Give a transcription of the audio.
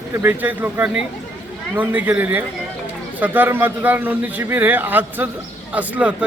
ते 42 लोकांनी नोंदणी केलेली आहे. सदर मतदार नोंदणी शिबिर हे आजचंच असलं.